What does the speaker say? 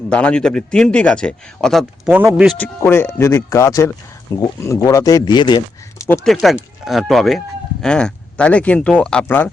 দানা যদি আপনি 3টি গাছে, অর্থাৎ 15-20টি করে যদি গাছের গোড়াতেই দিয়ে দেন প্রত্যেকটা টবে, হ্যাঁ, তাহলে কিন্তু আপনার।